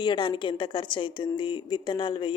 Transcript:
తీయడానికి ఎంత ఖర్చు అవుతుంది, విత్తనాలు.